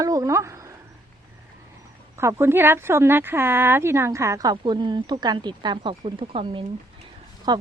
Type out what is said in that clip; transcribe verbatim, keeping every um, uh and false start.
ลูกเนาะ ขอบคุณที่รับชมนะคะ พี่นางค่ะ ขอบคุณทุกการติดตามขอบคุณทุกคอมเมนต์ ขอบ